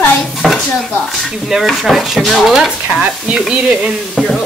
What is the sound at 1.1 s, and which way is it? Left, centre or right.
Stir, centre.